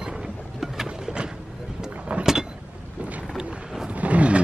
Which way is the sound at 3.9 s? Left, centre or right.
Right.